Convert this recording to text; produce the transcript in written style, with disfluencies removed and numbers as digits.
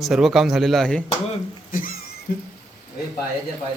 सर्व काम झालेलं आहे. पायाच्या.